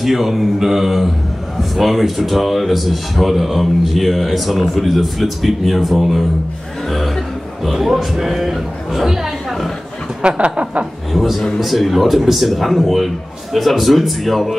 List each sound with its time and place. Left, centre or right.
0.0 s a man's voice: centre
7.7 s speech: centre
10.2 s a sound: right
11.1 s a man's voice: centre